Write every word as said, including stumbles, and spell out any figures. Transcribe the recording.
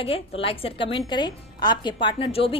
लगे तो like, share, comment करें। आपके पार्टनर जो भी।